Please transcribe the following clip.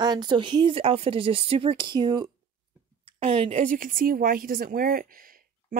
And so his outfit is just super cute. And as you can see why he doesn't wear it.